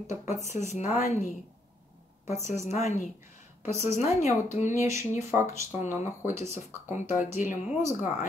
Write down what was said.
Подсознании. Подсознание, вот у меня еще не факт, что оно находится в каком-то отделе мозга, а